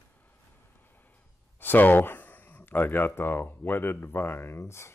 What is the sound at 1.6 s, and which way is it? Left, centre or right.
Speech, left.